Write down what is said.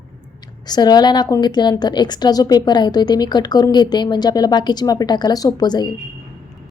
सरळ लाईन आखून घेतल्यानंतर एक्स्ट्रा जो पेपर आहे तो इथे मी कट करून घेते, म्हणजे आपल्याला बाकीची मापे टाकायला सोपं जाईल.